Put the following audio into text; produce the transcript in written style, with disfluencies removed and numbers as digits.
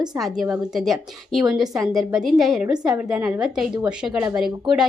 ಸಾಧ್ಯವಾಗುತ್ತದೆ. ಈ ಒಂದು ಸಂದರ್ಭದಿಂದ 2045 ವರ್ಷಗಳವರೆಗೂ ಕೂಡ.